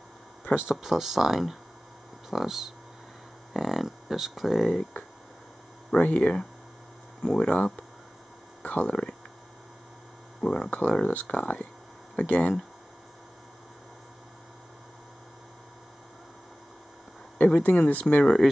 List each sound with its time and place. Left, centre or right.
0.7 s speech: centre
5.9 s speech: left
8.8 s speech: centre
10.4 s speech: centre
17.4 s speech: left
18.0 s speech: centre